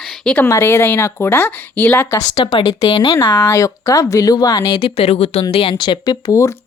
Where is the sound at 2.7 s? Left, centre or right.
Left.